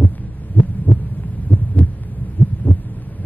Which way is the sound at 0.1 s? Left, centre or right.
Left.